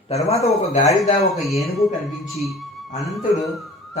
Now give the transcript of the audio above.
తర్వాత ఒక గాడిద, ఒక ఏనుగు కనిపించి అనంతుడు.